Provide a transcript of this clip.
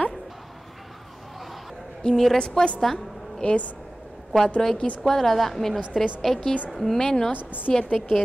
Y mi respuesta es 4x cuadrada menos 3x menos 7, que